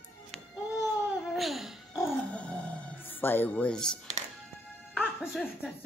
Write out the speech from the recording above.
فيروز.